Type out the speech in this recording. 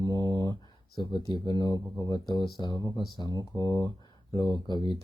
Supaṭipanno bhagavato sāvakasaṅgho, lokavidū